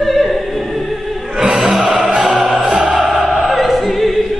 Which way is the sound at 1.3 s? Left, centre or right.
Right.